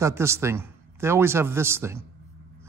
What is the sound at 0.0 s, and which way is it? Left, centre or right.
A man's voice, centre.